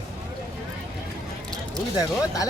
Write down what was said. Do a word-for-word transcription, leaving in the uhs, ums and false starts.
ওই দেখো তাহলে।